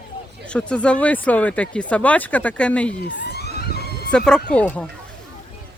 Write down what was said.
Що це за вислови такі? Собачка таке не їсть. Це про кого?